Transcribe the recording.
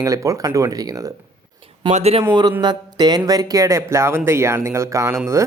നിങ്ങളിപ്പോൾ കണ്ടുകൊണ്ടിരിക്കുന്നത്. മധുരമൂറുന്ന തേൻവരിക്കയുടെ പ്ലാവും തൈയാണ് നിങ്ങൾ കാണുന്നത്.